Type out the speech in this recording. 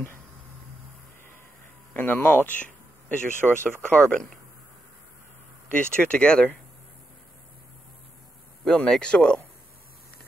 And the mulch is your source of carbon. These two together will make soil.